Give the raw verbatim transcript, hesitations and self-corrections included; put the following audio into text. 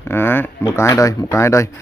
Đấy, một cái đây, một cái đây.